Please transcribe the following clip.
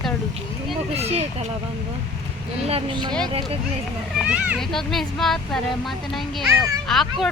ತುಂಬ ಖುಷಿ ಆಯ್ತಲ್ಲ ಬಂದು, ಎಲ್ಲರೂ ನಿಮ್ಮನ್ನು ರೆಕಗ್ನೈಸ್ ಮಾಡ್ತಾರೆ. ರೆಕಗ್ನೈಸ್ ಮಾಡ್ತಾರೆ ಮತ್ತು ನನಗೆ ಆಕ್ವರ್ಡ್.